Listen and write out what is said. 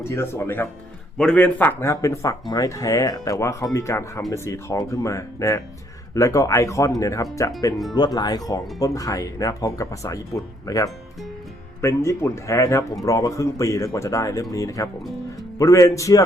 ทีละส่วนเลยครับ บริเวณฝักนะครับเป็นฝักไม้แท้ แต่ว่าเขามีการทำเป็นสีทองขึ้นมานะฮะ แล้วก็ไอคอนเนี่ยนะครับจะเป็นลวดลายของต้นไผ่นะครับพร้อมกับภาษาญี่ปุ่นนะครับ เป็นญี่ปุ่นแท้นะครับผมรอมาครึ่งปีแล้วกว่าจะได้เล่มนี้นะครับผมบริเวณเชือก